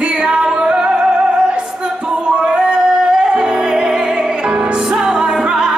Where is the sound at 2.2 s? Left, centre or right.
Centre.